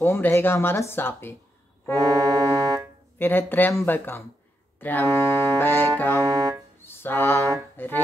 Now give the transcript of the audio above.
ओम रहेगा हमारा सा पे, ओम। फिर है त्र्यंबकम, त्र्यंबकम सा रे।